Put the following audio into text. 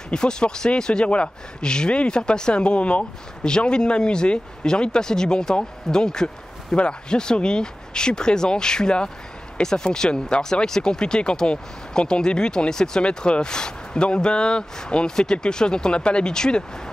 Il faut se forcer et se dire voilà, je vais lui faire passer un bon moment, j'ai envie de m'amuser, j'ai envie de passer du bon temps, donc voilà, je souris, je suis présent, je suis là et ça fonctionne. Alors c'est vrai que c'est compliqué quand on débute, on essaie de se mettre dans le bain, on fait quelque chose dont on n'a pas l'habitude.